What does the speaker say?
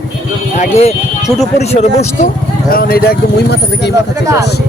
আগে ছোট পরিসরে বসতো, এখন এটা একদম ওই মাথা থেকে এই মাথা চলে আসছে।